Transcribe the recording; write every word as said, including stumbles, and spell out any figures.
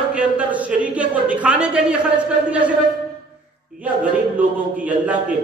के अंदर शरीके को दिखाने के लिए खर्च कर दिया सिर्फ, या गरीब लोगों की अल्लाह के।